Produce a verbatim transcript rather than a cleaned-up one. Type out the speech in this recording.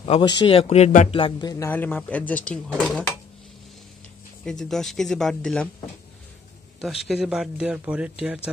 অবশ্যই accurate but লাগবে, না হলে মাপ অ্যাডজাস্টিং হবে না। এই যে দশ কেজি বাট দিলাম, দশ কেজি বাট দেওয়ার পরে টেয়ার।